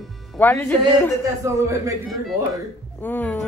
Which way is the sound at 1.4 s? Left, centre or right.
Centre.